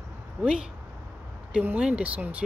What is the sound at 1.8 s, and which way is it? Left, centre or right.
Speech, centre.